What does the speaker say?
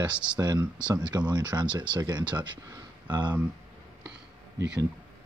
Tests, then something's gone wrong in transit, so get in touch. You can